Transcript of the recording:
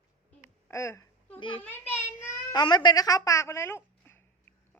เออ ดี หนูทำไม่เป็นนะ เอาไม่เป็นก็เข้าปากไปเลยลูก